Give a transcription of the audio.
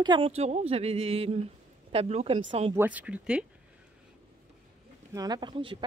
40 €, vous avez des tableaux comme ça en bois sculpté. Non, là par contre, j'ai pas.